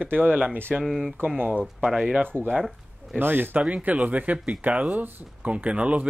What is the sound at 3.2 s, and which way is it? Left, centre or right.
Speech, right.